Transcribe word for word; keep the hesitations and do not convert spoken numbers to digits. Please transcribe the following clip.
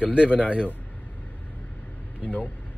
A living out here. You know.